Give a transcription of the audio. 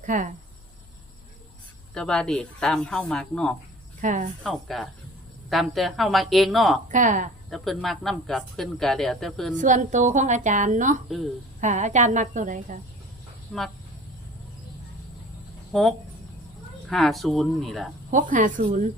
ค่ะ แต่ว่าเด็กตามเฮามักเนาะ ค่ะ เฮากะตามแต่เฮามักเองเนาะ ค่ะ แต่เพิ่นมักนำกับเพิ่นกะแล้วแต่เพิ่น ส่วนตัวของอาจารย์เนาะ เออ ค่ะ อาจารย์มักตัวใดคะ มัก650นี่ล่ะ 650